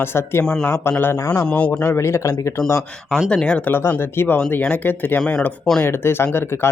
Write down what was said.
சத்தியமாக நான் பண்ணலை. நானும் அம்மாவும் ஒரு நாள் வெளியில் கிளம்பிக்கிட்டு இருந்தோம். அந்த நேரத்தில் தான் அந்த தீபா வந்து எனக்கே தெரியாமல் என்னோடய ஃபோனை எடுத்து சங்கருக்கு கால்.